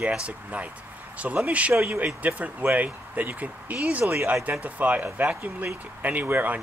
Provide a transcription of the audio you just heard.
GasIgnite. So let me show you a different way that you can easily identify a vacuum leak anywhere on